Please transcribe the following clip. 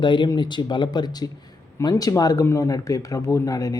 ధైర్యం ఇచ్చి బలపరిచి మంచి మార్గంలో నడిపే ప్రభు ఉన్నాడని.